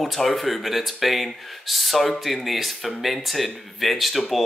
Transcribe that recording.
Tofu, but it's been soaked in this fermented vegetable.